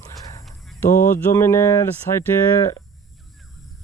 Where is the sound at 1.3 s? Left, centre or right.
Centre.